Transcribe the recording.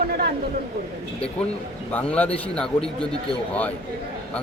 ওনারা আন্দোলন করবেন। দেখুন, বাংলাদেশি নাগরিক যদি কেউ হয়,